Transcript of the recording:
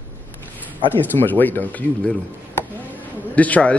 I think it's too much weight though, because you little. Just try.